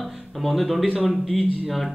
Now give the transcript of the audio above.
நம்ம வந்து 27 DG.